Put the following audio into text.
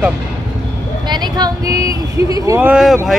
मैं नहीं खाऊंगी। ओए भाई।